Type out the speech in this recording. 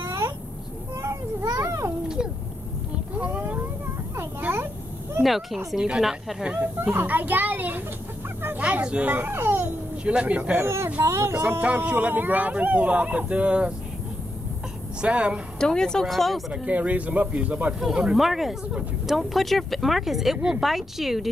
No, Kingston, you cannot pet her. I got it. She let me pet her. Sometimes she'll let me grab her and pull out, but Sam. Don't get so close. Him, but I can't raise him up. He's about 400 Marcus, don't put your... Marcus, it will bite you.